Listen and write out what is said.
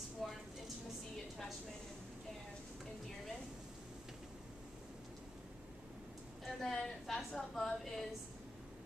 Warmth, intimacy, attachment, and endearment. And then facts about love is